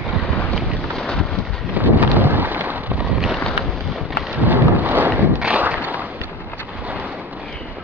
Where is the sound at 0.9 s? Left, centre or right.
Centre.